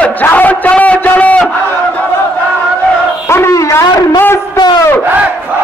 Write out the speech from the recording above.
যাও চলো চলো, দুনিয়ার মস্ত।